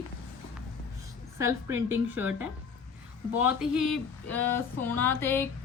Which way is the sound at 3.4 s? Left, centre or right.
Centre.